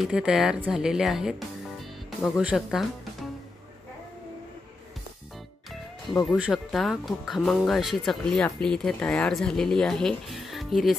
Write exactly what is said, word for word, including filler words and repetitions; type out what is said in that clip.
इथे तयार झालेले आहेत. बघू शकता बघू शकता खूप खमंग अशी चकली आपली इथे तयार झालेली आहे. ही.